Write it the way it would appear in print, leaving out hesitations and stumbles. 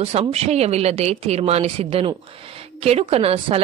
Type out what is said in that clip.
ಸಂಶಯವಿಲ್ಲದೆ ತೀರ್ಮಾನಿಸಿದ್ದನು. ಕೆಡುಕನ.